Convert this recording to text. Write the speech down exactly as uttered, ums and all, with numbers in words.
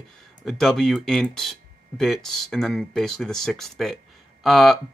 W int bits, and then basically the sixth bit. Uh,